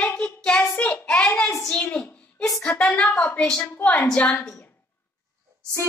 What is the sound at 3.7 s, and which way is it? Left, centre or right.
Speech, left.